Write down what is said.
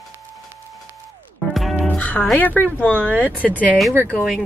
Hi everyone. Today we're going